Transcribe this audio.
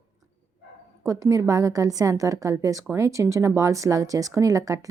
కొత్తిమీర బాగా కలిసేంతవరకు కలిపేసుకొని చిన్న చిన్న బాల్స్ లాగా చేసుకొని ఇలా.